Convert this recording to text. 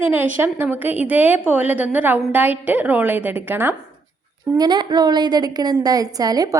അതിനുശേഷം നമുക്ക് ഇതേപോലെ ഇതൊന്ന് റൗണ്ടായിട്ട് റോൾ ചെയ്തെടുക്കണം. ഇങ്ങനെ റോൾ ചെയ്തെടുക്കണ എന്താ വെച്ചാൽ